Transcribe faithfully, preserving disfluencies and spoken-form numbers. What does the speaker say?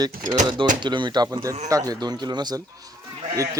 एक दोन किलो मीठ आपण त्यात टाकले, दोन किलो नसेल, एक.